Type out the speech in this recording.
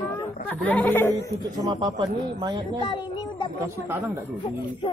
Sebelum ditutup sama papan nih, mayatnya dikasih tanah nggak dulu?